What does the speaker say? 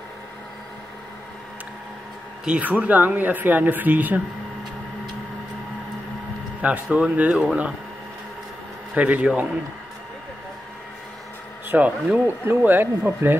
De er i fuld gang med at fjerne fliser, der har stået nede under pavillonen. Så nu er den på plads.